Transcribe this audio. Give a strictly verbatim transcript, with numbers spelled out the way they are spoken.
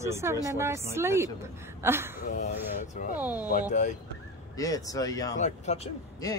Just having a nice sleep. Oh, yeah, that's all right. By day. Yeah, it's a um. Can I touch him? Yeah.